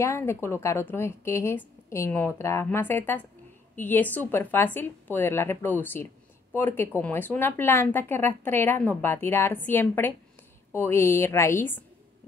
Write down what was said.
De colocar otros esquejes en otras macetas y es súper fácil poderla reproducir, porque como es una planta que rastrera nos va a tirar siempre raíz.